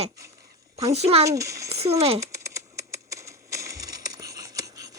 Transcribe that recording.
방심한 틈에.